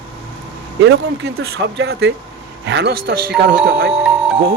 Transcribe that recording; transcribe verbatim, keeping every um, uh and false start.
এরকম কিন্তু সব জায়গাতে হেনস্থার শিকার হতে হয় বহু।